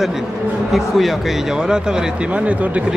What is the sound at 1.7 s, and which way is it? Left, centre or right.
Speech, centre.